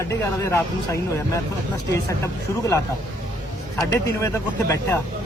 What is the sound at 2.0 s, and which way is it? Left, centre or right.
Speech, centre.